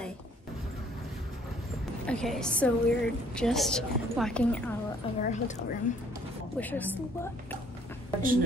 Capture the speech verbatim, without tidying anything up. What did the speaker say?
Okay, so we're just walking out of our hotel room. Wish us luck. And